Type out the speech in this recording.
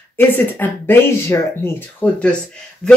Is het een beetje niet goed. Dus.